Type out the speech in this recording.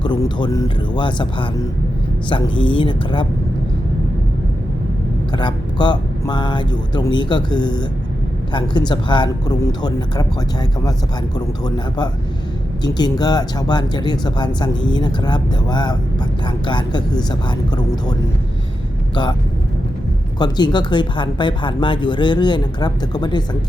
กรุงธนหรือว่าสะพาน สังฮีนะครับ ครับก็มาอยู่ตรงนี้ก็คือ ทางขึ้นสะพานกรุงธนนะครับ ขอใช้คำว่าสะพานกรุงธนนะครับเพราะ จริงๆก็ชาวบ้านจะเรียกสะพานสังฮีนะครับ แต่ว่าทางการก็คือสะพานกรุงธน ก็ ความจริงก็เคยผ่านไปผ่านมาอยู่เรื่อยๆนะครับ แต่ก็ไม่ได้สังเก